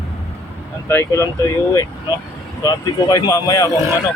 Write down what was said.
Try ko lang to iuwi, no? So update ko kayo mamaya kung ano.